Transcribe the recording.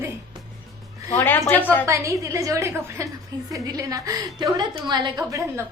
थोड्या तिच्या पैशात. पप्पानी तिला जेवढे कपड्यांना पैसे दिले ना, तेवढे तुम्हाला कपड्यांना.